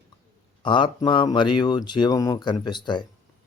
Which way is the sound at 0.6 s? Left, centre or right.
Centre.